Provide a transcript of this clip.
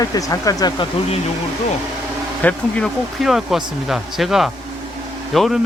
할 때 잠깐 잠깐 돌리는 용으로도 배풍기는 꼭 필요할 것 같습니다. 제가 여름에